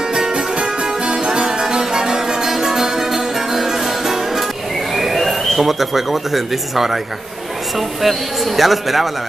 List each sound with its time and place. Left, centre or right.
0.1 s music: right; by 4.5 s centre
4.9 s speech: centre
8.0 s speech: centre